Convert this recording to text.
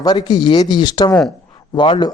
ఎవరికి ఏది ఇష్టమో వాళ్ళు.